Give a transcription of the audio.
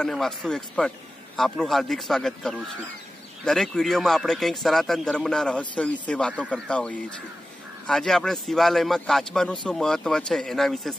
અને વાસ્તુ એક્સપર્ટ આપનું હાર્દિક સ્વાગત કરું છું. દરેક વિડીયોમાં આપણે કંઈક સનાતન ધર્મના રહસ્યો વિશે વાતો કરતા હોઈએ છીએ. આજે આપણે શિવાલયમાં કાચબાનું શું મહત્વ છે એના વિશે.